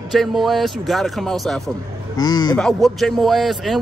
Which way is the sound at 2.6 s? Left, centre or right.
Centre.